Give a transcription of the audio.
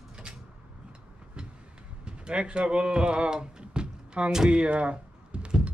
Next, I will hang the